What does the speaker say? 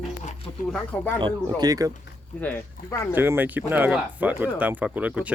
ประตูทางเข้าบ้าน เอา มันหลุดออก โอเคครับ ที่ไหน ที่บ้าน เจอกันใหม่คลิปหน้าครับ ฝากกดติดตามฝากกดไลค์กดแชร์